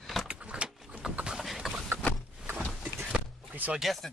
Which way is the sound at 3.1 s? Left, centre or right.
Right.